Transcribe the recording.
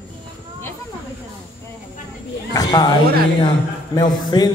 Ay, niña, me ofende.